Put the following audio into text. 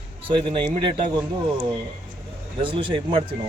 So ಇದನ್ನು ಇಮಿಡಿಯೇಟಾಗಿ ಒಂದು ರೆಸಲ್ಯೂಷನ್ ಇದು ಮಾಡ್ತೀವಿ ನಾವು.